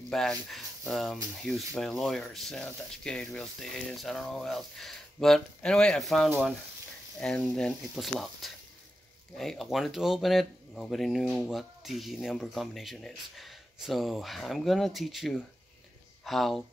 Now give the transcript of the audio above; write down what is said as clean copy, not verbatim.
Bag used by lawyers, Attachgate, real estate agents, I don't know who else. But anyway, I found one, and then it was locked. Okay, I wanted to open it. Nobody knew what the number combination is. So I'm gonna teach you how.